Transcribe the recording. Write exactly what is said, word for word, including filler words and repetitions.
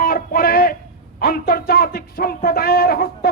পরে আন্তর্জাতিক সম্প্রদায়ের হস্ত।